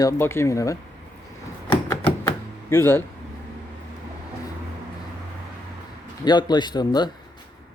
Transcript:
Bakayım yine ben. Güzel. Yaklaştığında.